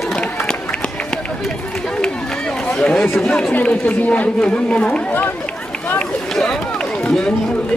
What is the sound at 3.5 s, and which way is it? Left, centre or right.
Speech, centre.